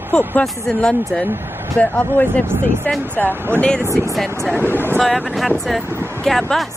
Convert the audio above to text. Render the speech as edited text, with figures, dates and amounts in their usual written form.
Caught buses in London, but I've always lived city centre or near the city centre, so I haven't had to get a bus.